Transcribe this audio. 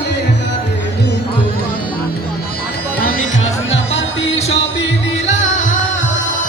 আমি খাজনা পাতি সবই দিলাম।